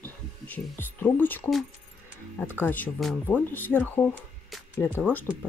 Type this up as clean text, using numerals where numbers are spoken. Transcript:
Через трубочку откачиваем воду с верхов для того, чтобы